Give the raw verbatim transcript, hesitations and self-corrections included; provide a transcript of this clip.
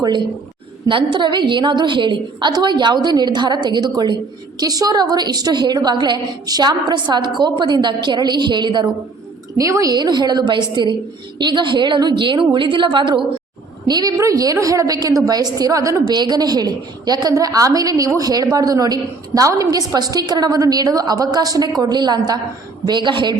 ಕೊಳ್ಳಿ. ನಂತರವೇ ಏನಾದರೂ ಹೇಳಿ ಅಥವಾ ಯಾವುದೇ ನಿರ್ಧಾರ ತೆಗೆದುಕೊಳ್ಳಿ. ಕಿಶೋರ್ ಅವರು ಇಷ್ಟು ಹೇಳುವಾಗಲೇ ಶ್ಯಾಮ್ ಪ್ರಸಾದ್ ಕೋಪದಿಂದ ಕೆರಳಿ ಹೇಳಿದರು, ನೀವು ಏನು ಹೇಳಲು ಬಯಸ್ತೀರಿ? ಈಗ ಹೇಳಲು ಏನೂ ಉಳಿದಿಲ್ಲವಾದರೂ ನೀವಿಬ್ಬರು ಏನು ಹೇಳಬೇಕೆಂದು ಬಯಸ್ತೀರೋ ಅದನ್ನು ಬೇಗನೆ ಹೇಳಿ. ಯಾಕಂದರೆ ಆಮೇಲೆ ನೀವು ಹೇಳಬಾರ್ದು ನೋಡಿ, ನಾವು ನಿಮಗೆ ಸ್ಪಷ್ಟೀಕರಣವನ್ನು ನೀಡಲು ಅವಕಾಶನೇ ಕೊಡಲಿಲ್ಲ ಅಂತ. ಬೇಗ ಹೇಳ.